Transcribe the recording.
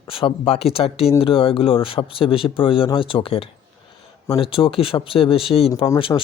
সব বাকি চারটি ইন্দ্রিয় এগুলোর সবচেয়ে বেশি প্রয়োজন হয় চোখের, মানে চোখই সবচেয়ে বেশি ইনফরমেশন।